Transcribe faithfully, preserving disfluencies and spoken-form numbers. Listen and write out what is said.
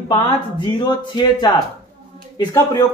पांच जीरो छह चार, इसका प्रयोग।